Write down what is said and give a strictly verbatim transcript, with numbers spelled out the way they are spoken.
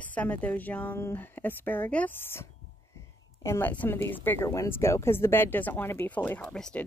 Some of those young asparagus and let some of these bigger ones go because the bed doesn't want to be fully harvested.